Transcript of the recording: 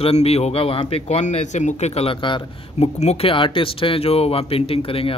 भी होगा वहाँ पे। कौन ऐसे मुख्य कलाकार, मुख्य आर्टिस्ट हैं जो वहाँ पेंटिंग करेंगे?